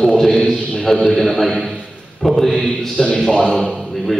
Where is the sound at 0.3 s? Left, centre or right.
Centre.